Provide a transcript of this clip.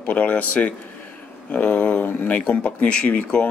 Podali asi nejkompaktnější výkon.